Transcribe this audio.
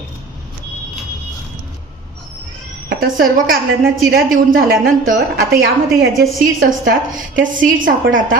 आता सर्व कारल्यांना चिरा देऊन झाल्यानंतर आता यामध्ये या जे सीड्स असतात त्या सीड्स आपण आता